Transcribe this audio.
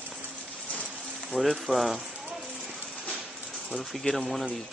What if we get him one of these?